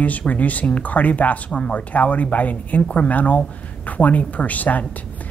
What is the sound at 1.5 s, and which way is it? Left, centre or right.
Speech, left.